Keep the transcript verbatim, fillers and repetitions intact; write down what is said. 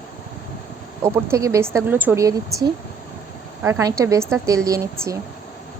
ওপর থেকে বেস্তাগুলো ছড়িয়ে দিচ্ছি আর খানিকটা বেস্তার তেল দিয়ে নিচ্ছি।